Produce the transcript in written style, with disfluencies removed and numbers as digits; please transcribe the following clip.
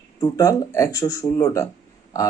Total 116টা। আর